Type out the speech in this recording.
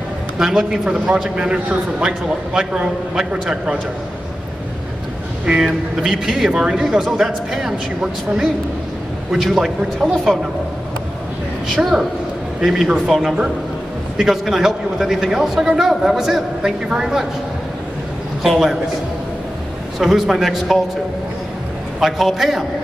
And I'm looking for the project manager for the Microtech project. And the VP of R&D goes, oh, that's Pam, she works for me. Would you like her telephone number? Sure. Gave me her phone number. He goes, can I help you with anything else? I go, no, that was it. Thank you very much. Call ends. So who's my next call to? I call Pam.